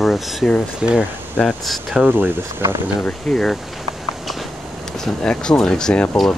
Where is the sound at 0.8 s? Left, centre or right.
Centre.